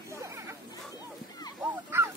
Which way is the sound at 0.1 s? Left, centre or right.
Centre.